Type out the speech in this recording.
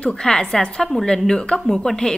Thuộc hạ rà soát một lần nữa các mối quan hệ.